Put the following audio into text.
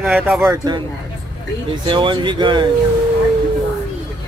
Nós tá voltando. Esse é o ônibus gigante.